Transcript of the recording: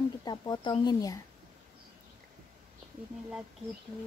Kita potongin ya. Ini lagi di